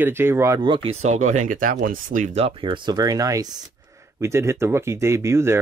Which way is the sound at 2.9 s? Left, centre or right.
Right.